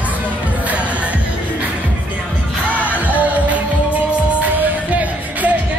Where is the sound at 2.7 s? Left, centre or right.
Right.